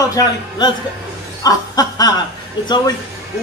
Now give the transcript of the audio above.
Johnny. Let's go. It's always.